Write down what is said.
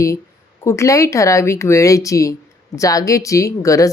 कुठल्याही ठराविक वेळेची, जागेची गरज.